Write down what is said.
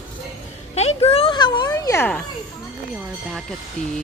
Hey girl, how are ya? Here we are back at the